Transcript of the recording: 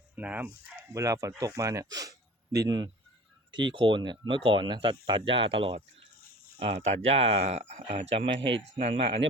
น้ำเวลาฝนตกมาเนี่ย ดิน ที่โคลนเนี่ยเมื่อก่อนนะตัดหญ้าตลอด ตัดหญ้า จะไม่ให้นั่นมากอันนี้